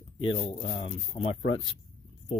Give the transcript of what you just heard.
It'll on my front